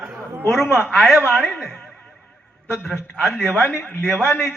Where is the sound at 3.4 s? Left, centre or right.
Left.